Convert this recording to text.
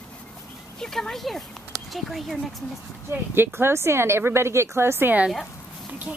Here, come right here. Jake, right here next to Miss Jake. Get close in. Everybody get close in. Yep. You can't.